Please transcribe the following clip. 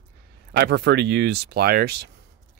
I prefer to use pliers.